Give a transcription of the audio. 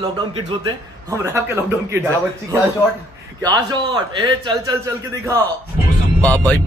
Lockdown kids होते हैं, हम रैप के लॉकडाउन किड्स हैं। क्या बच्ची, क्या शॉट, क्या शॉट, ए चल चल चल के दिखा। भाई।